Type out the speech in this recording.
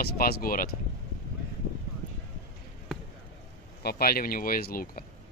Спас город. Попали в него из лука.